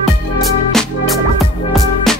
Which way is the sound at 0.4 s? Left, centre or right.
Centre.